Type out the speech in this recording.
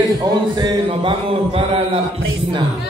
11, nos vamos para la piscina.